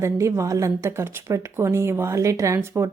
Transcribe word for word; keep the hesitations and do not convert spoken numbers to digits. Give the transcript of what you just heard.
అండి. వాళ్ళంతా ఖర్చు పెట్టుకొని వాళ్ళే ట్రాన్స్పోర్ట్.